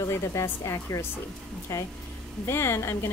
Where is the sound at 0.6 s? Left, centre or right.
Left.